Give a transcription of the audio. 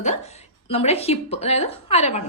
നമ്മുടെ ഹിപ്പ്, അതായത് അരവണ്ണം.